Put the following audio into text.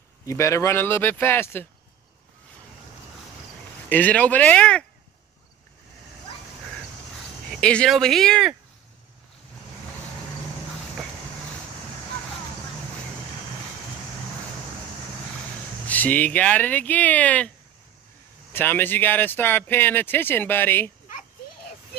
You better run a little bit faster. Is it over there? Is it over here? She got it again. Thomas, you got to start paying attention, buddy.